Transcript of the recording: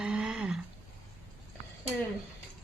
อืม